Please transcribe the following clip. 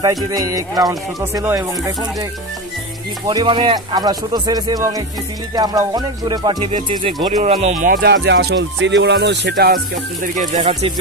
এক রাউন্ড সুতো ছিল এবং দেখুন যে কি পরিমাণে আমরা সুতো ছেড়েছি এবং একটি চিলিকে আমরা অনেক দূরে পাঠিয়ে দিয়েছি। যে ঘড়ি ওড়ানো মজা, যে আসল চিলি ওড়ানো, সেটা আজকে আপনাদেরকে দেখাচ্ছি।